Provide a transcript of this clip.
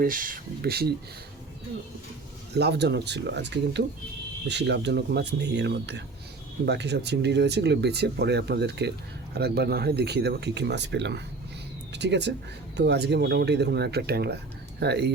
বেশ বেশি লাভজনক ছিল, আজকে কিন্তু বেশি লাভজনক মাছ নেই এর মধ্যে। বাকি সব চিংড়ি রয়েছে, এগুলো বেছে পরে আপনাদেরকে আর একবার না হয় দেখিয়ে দেবো কী কী মাছ পেলাম। ঠিক আছে, তো আজকে মোটামুটি দেখুন একটা ট্যাংরা, হ্যাঁ এই।